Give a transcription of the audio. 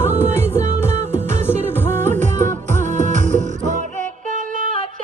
যাও না রসের ভরা পান। ওরে কালা।